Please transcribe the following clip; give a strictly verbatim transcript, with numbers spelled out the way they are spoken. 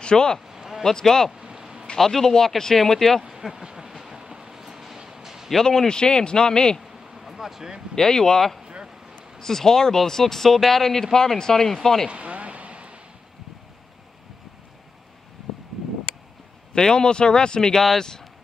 Sure. Let's go. I'll do the walk of shame with you. You're the one who shames, not me. I'm not shamed. Yeah, you are. Sure. This is horrible. This looks so bad on your department, it's not even funny. All right. They almost arrested me, guys.